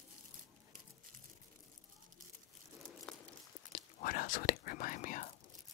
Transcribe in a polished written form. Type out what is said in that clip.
What else would it remind me of?